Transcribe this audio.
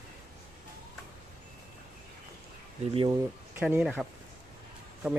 รีวิวแค่นี้นะครับ ก็ไม่